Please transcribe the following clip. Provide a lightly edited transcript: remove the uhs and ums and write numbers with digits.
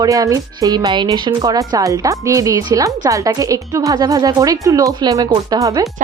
আমি সেই ম্যারিনেশন করা চালটা দিয়ে দিয়েছিলাম। চালটাকে একটু ভাজা ভাজা করে একটু লো ফ্লেমে করতে হবে।